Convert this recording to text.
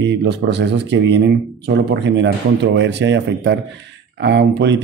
Los procesos que vienen solo por generar controversia y afectar a un político.